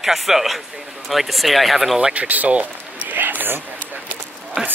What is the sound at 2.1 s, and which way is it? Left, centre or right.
Speech, right.